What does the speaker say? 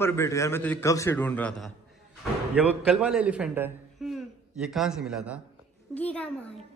पर बैठो यार, मैं तुझे कब से ढूंढ रहा था। ये वो कल वाले एलिफेंट है? ये कहाँ से मिला था? Giga mall.